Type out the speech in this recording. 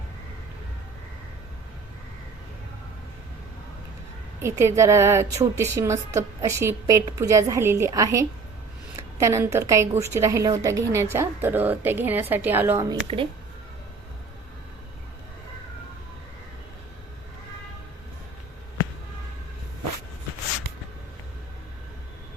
इथे जरा छोटीशी मस्त अशी पेटपूजा झालेली आहे. त्यानंतर काही गोष्टी राहिल्या होत्या घेण्याच्या, तर त्या घेण्यासाठी आलो आम्ही इकडे.